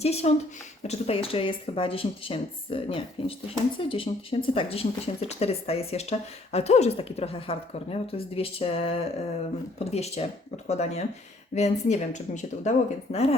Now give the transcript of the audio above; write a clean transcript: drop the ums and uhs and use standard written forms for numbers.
Znaczy tutaj jeszcze jest chyba 10 tysięcy, nie, 5 tysięcy, 10 tysięcy, tak, 10 400 jest jeszcze, ale to już jest taki trochę hardcore, nie? Bo to jest 200, po 200 odkładanie, więc nie wiem, czy by mi się to udało, więc na razie.